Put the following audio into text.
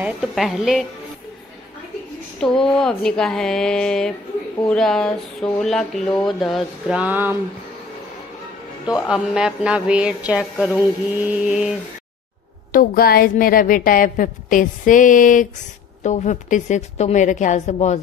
है। तो पहले तो अवनी का है पूरा 16 किलो 10 ग्राम। तो अब मैं अपना वेट चेक करूँगी। तो गाइस मेरा वेट है 56। तो 56 तो मेरे ख्याल से बहुत।